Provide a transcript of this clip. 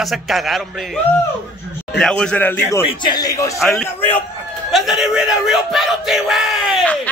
Vas a cagar, hombre. That wasn't illegal. Pinche illegal shit. That's not even a real penalty, güey.